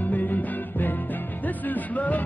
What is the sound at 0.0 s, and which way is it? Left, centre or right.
Music, left.